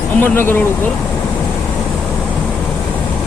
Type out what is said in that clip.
Amarnagar road ઉપર.